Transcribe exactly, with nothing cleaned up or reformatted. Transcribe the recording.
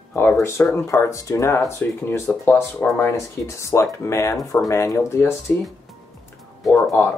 However, certain parts do not, so you can use the plus or minus key to select man for manual D S T or auto.